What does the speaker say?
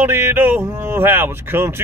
It oh, how it's come to.